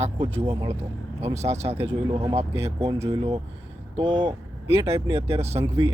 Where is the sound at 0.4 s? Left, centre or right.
Centre.